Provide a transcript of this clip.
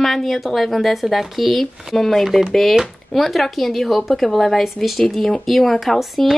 Pomadinha eu tô levando essa daqui, mamãe e bebê. Uma troquinha de roupa, que eu vou levar esse vestidinho e uma calcinha.